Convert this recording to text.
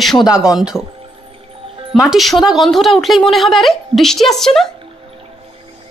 সোঁদা গন্ধ। মাটির সোঁদা গন্ধটা উঠলেই মনে হবে আরে বৃষ্টি আসছে না।